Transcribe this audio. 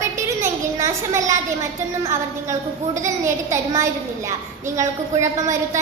പ്പെട്ടിരുന്നെങ്കിൽ നാശമല്ലാതെ മറ്റൊന്നും അവർ നിങ്ങൾക്ക് കൂടുതൽ നേടിത്തരുമായിരുന്നില്ല. നിങ്ങൾക്ക് കുഴപ്പം വരുത്താൻ.